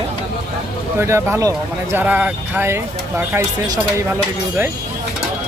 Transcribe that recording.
তো এটা ভালো, মানে যারা খায় বা খাইছে সবাই ভালো রিভিউ দেয়।